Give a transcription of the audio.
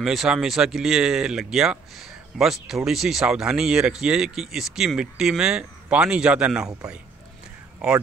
हमेशा हमेशा के लिए लग गया। बस थोड़ी सी सावधानी ये रखिए कि इसकी मिट्टी में पानी ज़्यादा ना हो पाए और।